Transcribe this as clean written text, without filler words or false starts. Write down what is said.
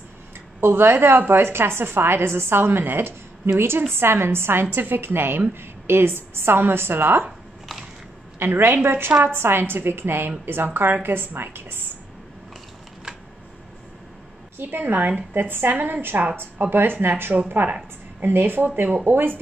Although they are both classified as a salmonid, Norwegian salmon's scientific name is Salmo salar, and rainbow trout's scientific name is Oncorhynchus mykiss. Keep in mind that salmon and trout are both natural products, and therefore there will always